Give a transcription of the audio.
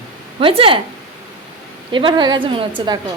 হয়েছে, এবার হয়ে গেছে মনে হচ্ছে, দেখো।